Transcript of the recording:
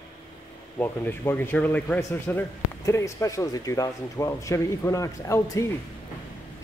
Welcome to Sheboygan Chevrolet Chrysler Center. Today's special is a 2012 Chevy Equinox LT.